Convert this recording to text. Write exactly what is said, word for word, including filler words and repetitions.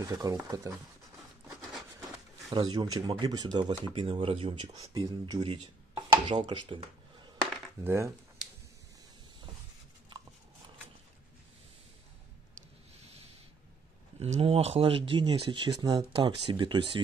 За коробка-то? Разъемчик. Могли бы сюда восьмипиновый разъемчик впендюрить? Жалко, что ли? Да? Ну, охлаждение, если честно, так себе. То есть.